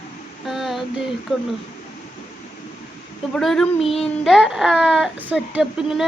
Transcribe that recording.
ഇത് കണ്ടു, ഇവിടെ ഒരു മീനിന്റെ സെറ്റപ്പ് ഇങ്ങനെ.